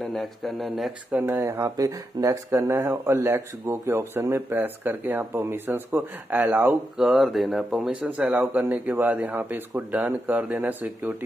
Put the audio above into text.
Next करना है, next करना है, यहाँ पे नेक्स्ट करना है और let's go के ऑप्शन में प्रेस करके यहाँ परमिशंस को अलाउ कर देना है। परमिशंस अलाउ करने के बाद यहाँ पे इसको डन कर देना है। सिक्योरिटी।